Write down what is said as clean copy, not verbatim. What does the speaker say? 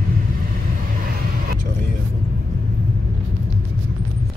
अच्छा ही है।